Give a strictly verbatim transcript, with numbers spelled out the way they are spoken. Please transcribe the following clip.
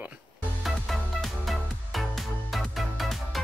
One.